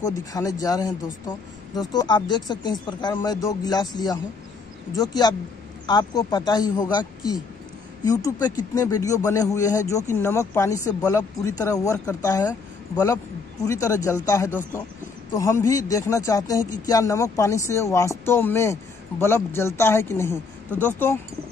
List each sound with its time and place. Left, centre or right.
0.0 s speech: centre
15.6 s speech: centre